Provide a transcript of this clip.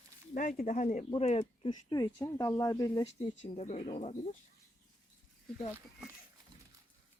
Belki de hani buraya düştüğü için, dallar birleştiği için de böyle olabilir. Güzel tutmuş.